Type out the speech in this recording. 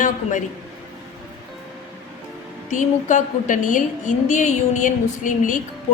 கன்னியாகுமரி. திமுக கூட்டணியில் இந்திய யூனியன் முஸ்லிம் லீக்.